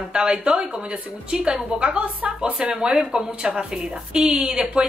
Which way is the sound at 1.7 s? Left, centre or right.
Right.